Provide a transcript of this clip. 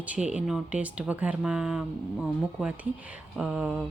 છે એનો ટેસ્ટ વઘારમાં મૂકવાથી.